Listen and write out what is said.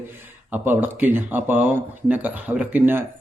അപ്പോൾ അവിടെയൊക്കെ ആ പാവം എന്നെ അവരൊക്കെ എന്നെ.